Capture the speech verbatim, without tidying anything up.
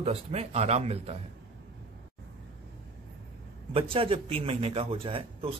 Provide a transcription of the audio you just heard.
दस्त में आराम मिलता है। बच्चा जब तीन महीने का हो जाए तो।